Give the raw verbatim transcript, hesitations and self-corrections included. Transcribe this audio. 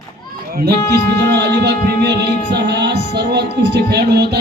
नक्कीच मित्रांनो, अलिबाग प्रीमियर लीगचा हा सर्वोत्कृष्ट खेळाडू होता.